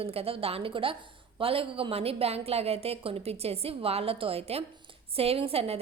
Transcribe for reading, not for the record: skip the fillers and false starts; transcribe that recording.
కదా, దాన్ని కూడా వాళ్ళకి ఒక మనీ బ్యాంక్ లాగా అయితే కొనిపించేసి వాళ్ళతో అయితే సేవింగ్స్ అనేది.